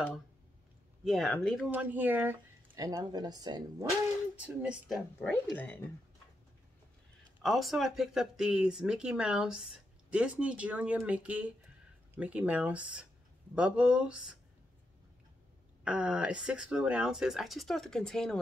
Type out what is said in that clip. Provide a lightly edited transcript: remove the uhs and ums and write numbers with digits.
Yeah, I'm leaving one here, and I'm going to send one to Mr. Braylon. Also, I picked up these Mickey Mouse, Disney Junior Mickey Mouse bubbles. 6 fluid ounces. I just thought the container